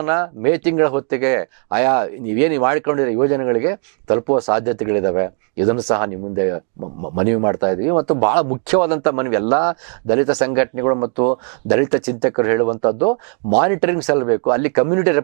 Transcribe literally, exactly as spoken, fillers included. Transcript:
ಮೇ ತಿಂಗಳ ಹೊತ್ತಿಗೆ ಆಯಾ ನೀವೇನು ಮಾಡಿಕೊಂಡಿರೋ ಯೋಜನೆಗಳಿಗೆ ತಲುಪುವ ಸಾಧ್ಯತೆಗಳಿದ್ದಾವೆ. ಇದನ್ನು ಸಹ ನಿಮ್ಮ ಮುಂದೆ ಮ- ಮ- ಮನವಿ ಮಾಡ್ತಾ ಇದ್ದೀವಿ. ಮತ್ತು ಭಾಳ ಮುಖ್ಯವಾದಂಥ ಮನವಿ, ಎಲ್ಲ ದಲಿತ ಸಂಘಟನೆಗಳು ಮತ್ತು ದಲಿತ ಚಿಂತಕರು ಹೇಳುವಂಥದ್ದು, ಮಾನಿಟರಿಂಗ್ ಸೆಲ್ ಬೇಕು. ಅಲ್ಲಿ ಕಮ್ಯುನಿಟಿ.